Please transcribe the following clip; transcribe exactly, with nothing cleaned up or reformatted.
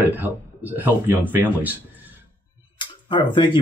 To help, help young families. All right, well, thank you.